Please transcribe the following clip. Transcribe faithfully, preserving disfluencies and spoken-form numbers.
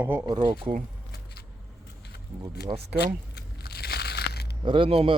Року. Будь ласка. Renault.